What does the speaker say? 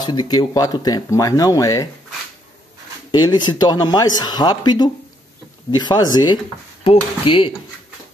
Do que o quatro tempos, mas não é. Ele se torna mais rápido de fazer porque